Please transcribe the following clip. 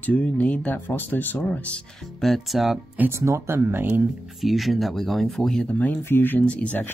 Do need that Frostosaurus, but it's not the main fusion that we're going for here. The main fusions is